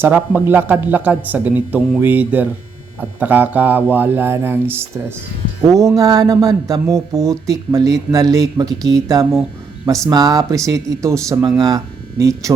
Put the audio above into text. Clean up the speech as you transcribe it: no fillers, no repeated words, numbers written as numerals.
Sarap maglakad-lakad sa ganitong weather at nakakawala ng stress. Oo nga naman, damo, putik, maliit na lake makikita mo. Mas ma-appreciate ito sa mga nature.